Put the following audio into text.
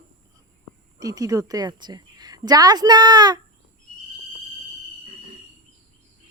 তিথি ধরতে যাচ্ছে, যাস না।